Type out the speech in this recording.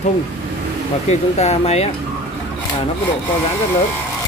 Thun. Và khi chúng ta may á, nó có độ co giãn rất lớn.